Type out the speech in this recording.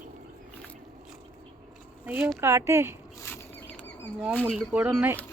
అయ్యో కాటే, అమ్మో ముళ్ళు కూడా ఉన్నాయి.